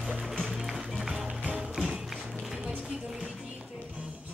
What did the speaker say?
Дорогі батьки, дорогі діти.